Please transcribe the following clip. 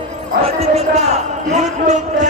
అతిపెద్ద యూట్యూబ్.